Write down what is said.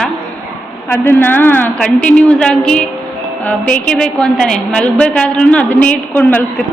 ಅದನ್ನು ಕಂಟಿನ್ಯೂಸ್ ಆಗಿ ಬೇಕೇ ಬೇಕು ಅಂತಾನೆ. ಮಲಗಬೇಕಾದ್ರೂ ಅದನ್ನೇ ಇಟ್ಕೊಂಡು ಮಲಗ್ತಿರ್ತಾನೆ.